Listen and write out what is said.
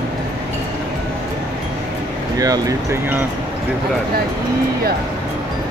E ali tem a livraria. Livraria.